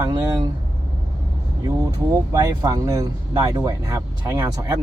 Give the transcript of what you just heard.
ฝั่งหนึ่ง YouTube ไว้ฝั่งหนึ่งได้ด้วยนะครับ ใช้งาน 2 แอป